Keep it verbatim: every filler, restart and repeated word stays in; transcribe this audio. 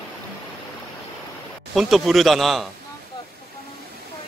ほんとブルーだな。